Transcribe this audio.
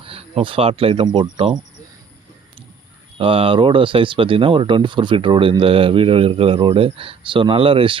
Spot லைட்டும் போட்டோம். Road size பார்த்திங்கன்னா ஒரு 24 ஃபீட் ரோடு இந்த வீடு இருக்கிற ரோடு. ஸோ நல்ல.